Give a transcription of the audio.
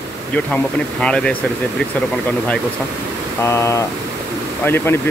यो ठाउँमा पनि फाँडेर यसरी चाहिँ वृक्षारोपण गर्नुभएको छ। अहिले पनि।